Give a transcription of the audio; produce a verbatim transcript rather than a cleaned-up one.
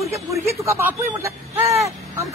भुरगीं भुरगीं तुका बापूय म्हटल्यार हे आमकां.